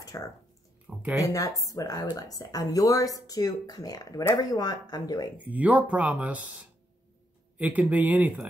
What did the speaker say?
Her. Okay. And that's what I would like to say. I'm yours to command. Whatever you want, I'm doing. Your promise, it can be anything.